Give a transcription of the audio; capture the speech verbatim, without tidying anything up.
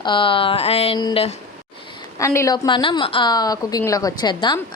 And and ఈలోపు మనం కుకింగ్లోకి వచ్చేద్దాం.